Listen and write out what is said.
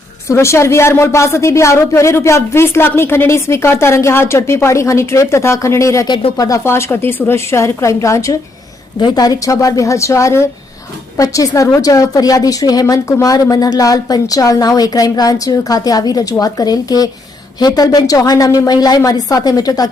સુરત શહેર VR mall પાસેથી બે આરોપીઓને રૂપિયા 20 લાખની ખંડણી સ્વીકારતા રંગે હાથ ઝડપી પાડી હની ટ્રેપ તથા ખંડણી રેકેટનો પર્દાફાશ કરતી સુરત શહેર ક્રાઇમ બ્રાન્ચ. ગઈ તારીખ 6/12/2025ના રોજ ફરિયાદી શ્રી હેમંતકુમાર મનહરલાલ પંચાલ નાઓએ ક્રાઇમ બ્રાન્ચ ખાતે આવી રજૂઆત કરેલ કે હેતલબેન ચૌહાણ નામની મહિલાએ મારી સાથે મિત્રતા.